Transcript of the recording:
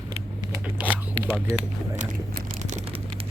Taco Baguette. Ayan.